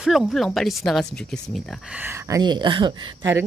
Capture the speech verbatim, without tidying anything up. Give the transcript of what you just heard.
훌렁훌렁 빨리 지나갔으면 좋겠습니다. 아니, 다른.